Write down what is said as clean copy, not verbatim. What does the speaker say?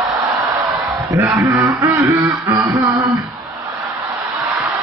Uh-huh, uh-huh, uh-huh.